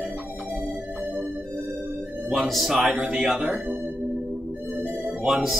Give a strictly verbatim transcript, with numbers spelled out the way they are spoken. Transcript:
One side or the other. One